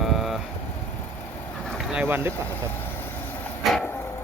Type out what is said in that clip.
รายวันหรือเปล่าครับ